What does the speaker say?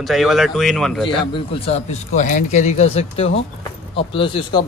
ये वाला 2 in 1 रहता है? हाँ बिल्कुल सर, आप इसको हैंड कैरी कर सकते हो और प्लस इसका।